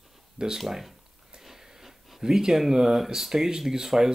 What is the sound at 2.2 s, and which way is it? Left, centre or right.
Speech, centre.